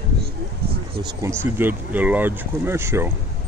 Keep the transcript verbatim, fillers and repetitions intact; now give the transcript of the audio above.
It was considered a large commercial.